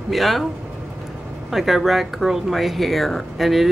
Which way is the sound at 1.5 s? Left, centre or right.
Centre.